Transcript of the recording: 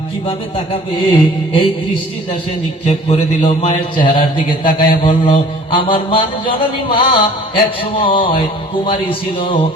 কিভাবে তাকাবে? এই দৃষ্টিটা সে নিক্ষেপ করে দিল। মায়ের চেহারার দিকে তাকায় বলল, আমার মা জননী মা এক সময় কুমারী ছিল।